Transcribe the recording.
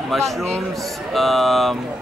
Mushrooms.